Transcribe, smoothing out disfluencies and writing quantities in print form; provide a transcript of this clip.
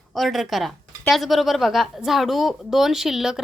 Order करा. त्याचबरोबर बघा, झाडू 2 शिल्लक.